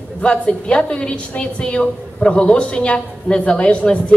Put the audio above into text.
25-ю річницею проголошення незалежності.